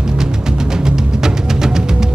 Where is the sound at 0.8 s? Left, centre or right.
Centre.